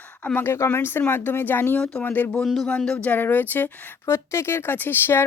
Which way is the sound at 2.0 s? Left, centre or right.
Left.